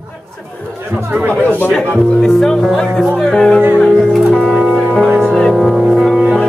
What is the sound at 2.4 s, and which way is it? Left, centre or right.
Speech, centre.